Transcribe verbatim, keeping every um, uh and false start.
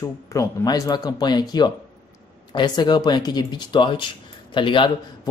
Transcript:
Pronto, mais uma campanha aqui, ó. Essa campanha aqui de BitTorrent, tá ligado?